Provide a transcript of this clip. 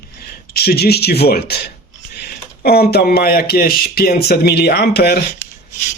30 V. On tam ma jakieś 500 mA.